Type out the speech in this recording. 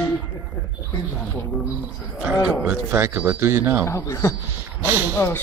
Feike, wat doe je nou?